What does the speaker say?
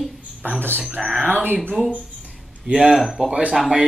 Pantas sekali, Bu. Ya, pokoknya sampai.